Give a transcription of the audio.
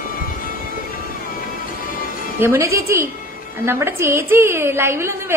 യമുന ചേച്ചി, നമ്മുടെ ചേച്ചി ലൈവിലൊന്നും.